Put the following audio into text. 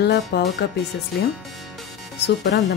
எல்லா பாவக்காய் பீசஸ்லேயும் சூப்பராக அந்த